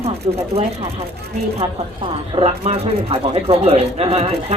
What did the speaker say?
ฝากดูกันด้วยค่ะทาง Disney Plus Hotstar รักมากช่วยกันขายของให้ครบเลยนะฮะ